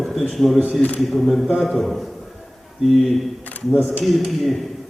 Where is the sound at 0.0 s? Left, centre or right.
Centre.